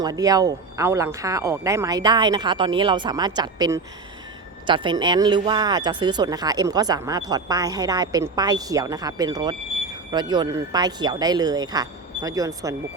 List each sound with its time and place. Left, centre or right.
0.0 s speech: centre